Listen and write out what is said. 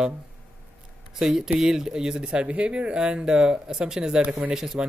So to yield user desired behavior, and assumption is that recommendations to one